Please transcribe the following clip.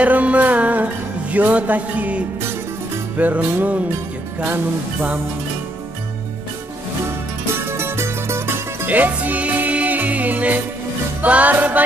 Τέρμα γιοταχή περνούν και κάνουν μπαμ. Έτσι είναι μπάρμπα.